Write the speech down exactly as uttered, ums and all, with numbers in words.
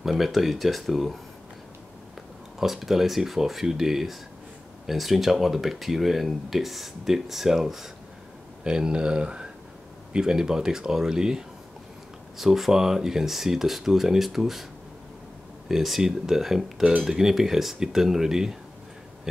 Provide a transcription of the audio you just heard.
My method is just to hospitalize it for a few days and syringe out all the bacteria and dead, dead cells, and uh, give antibiotics orally. So far, you can see the stools, any stools. You can see the, the, the guinea pig has eaten already.